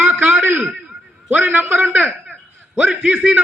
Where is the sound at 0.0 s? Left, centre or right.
Right.